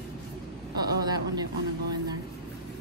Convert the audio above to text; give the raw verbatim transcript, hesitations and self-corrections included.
Uh-oh, that one didn't want to go in there.